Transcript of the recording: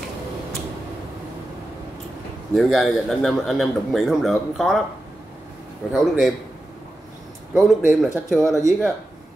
Nhiều ra này anh em đụng miệng nó không được, cũng khó lắm. Rồi phải uống nước đêm. Có uống nước đêm là sách xưa nó viết á.